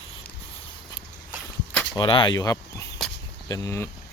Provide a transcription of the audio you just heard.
พอได้อยู่ครับ เป็น